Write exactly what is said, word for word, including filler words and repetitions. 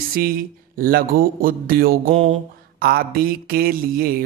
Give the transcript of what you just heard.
कृषि, लघु उद्योगों आदि के लिए।